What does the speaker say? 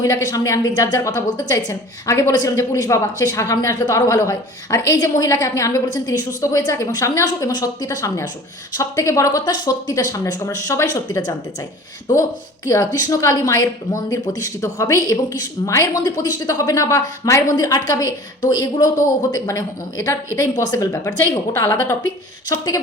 মহিলাকে সামনে আনবেন, যার যার কথা বলতে চাইছেন। আগে বলেছিলাম যে পুলিশ বাবা, সে সামনে আসলে তো আরও ভালো হয়। আর এই যে মহিলাকে আপনি আনবে বলেছেন, তিনি সুস্থ হয়ে যাক এবং সামনে আসুক এবং সত্যিটা সামনে আসুক। সব থেকে বড় কথা সত্যিটা সামনে আসুক, আমরা সবাই সত্যিটা জানতে চাই। তো কৃষ্ণকালী মায়ের মন্দির প্রতিষ্ঠিত হবেই এবং মায়ের মন্দির প্রতিষ্ঠিত হবে না বা মায়ের মন্দির আটকাবে, তো এগুলো তো হতে মানে এটা এটা ইম্পসিবল ব্যাপার। যাই হোক, ওটা আলাদা টপিক। সব থেকে।